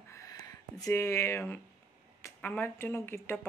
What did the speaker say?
যে আমার জন্য গিফটটা।